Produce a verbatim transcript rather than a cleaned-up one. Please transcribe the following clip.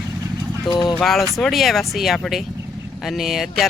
તો વાળો છોડી આવ્યા છીએ આપણે અને અત્યારે.